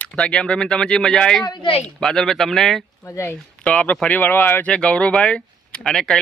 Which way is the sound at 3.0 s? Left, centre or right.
Left.